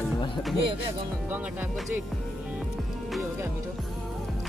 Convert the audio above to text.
यही हो क्या गङ्गटाको चाहिँ उयो हो क्या मिठो।